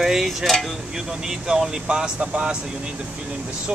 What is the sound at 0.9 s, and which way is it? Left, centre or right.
Speech, centre.